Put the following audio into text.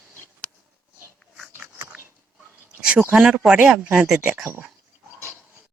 শুকানোর পরে আপনাদের দেখাবো।